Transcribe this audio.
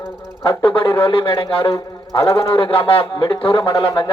కట్టుబడి రోలి మేడం గారు, అలగనూరు గ్రామం, మిడుతూరు మండలం, నంద్యాల.